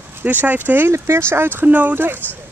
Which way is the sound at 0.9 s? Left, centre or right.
Right.